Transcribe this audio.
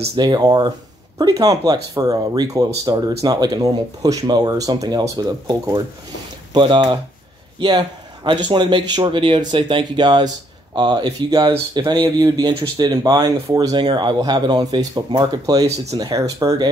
They are pretty complex for a recoil starter. It's not like a normal push mower or something else with a pull cord. But yeah, I just wanted to make a short video to say thank you guys. If any of you would be interested in buying the Forzinger, I will have it on Facebook Marketplace. It's in the Harrisburg